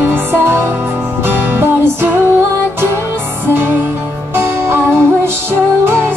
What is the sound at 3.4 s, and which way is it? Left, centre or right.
Music, right.